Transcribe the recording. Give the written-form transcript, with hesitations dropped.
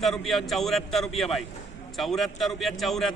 રૂપિયા, 74 રૂપિયા ભાઈ, 74 રૂપિયા, 74.